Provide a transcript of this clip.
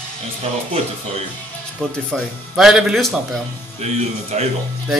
Den spelar Spotify. Spotify. Vad är det vi lyssnar på? Det är Gyllene Tider. Det är